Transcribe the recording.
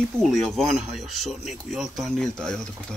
Sipuli on vanha, jos se on niinku joltain niiltä ajoilta, kun